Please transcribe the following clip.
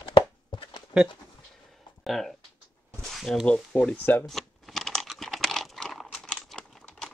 Alright. Envelope 47.